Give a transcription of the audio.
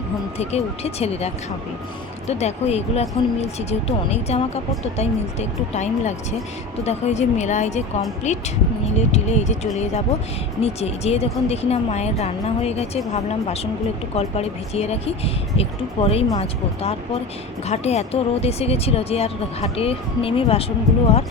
ঘুম থেকে উঠে ছেলেরা খাবে। তো দেখো এগুলো এখন মিলছি, যেহেতু অনেক জামা কাপড় তো তাই মিলতে একটু টাইম লাগছে। তো দেখো এই যে মেলা এই যে কমপ্লিট, মিলে টিলে এই যে চলে যাব নিচে। যেয়ে যখন দেখি না মায়ের রান্না হয়ে গেছে, ভাবলাম বাসনগুলো একটু কলপাড়ে ভিজিয়ে রাখি, একটু পরেই মাজবো। তারপর ঘাটে এত রোদ এসে গেছিলো যে আর ঘাটে নেমে বাসনগুলো আর